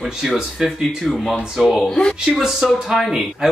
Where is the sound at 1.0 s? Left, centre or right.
Centre.